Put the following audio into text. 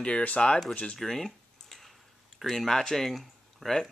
Your side, which is green. Green matching, right?